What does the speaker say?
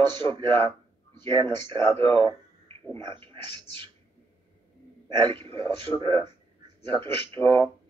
Osoblja je nastradao u martu mesecu. Veliki broj osoblja, zato što